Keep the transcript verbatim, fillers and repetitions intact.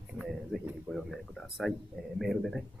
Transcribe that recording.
えー、ぜひご用命ください。えー、メールでね。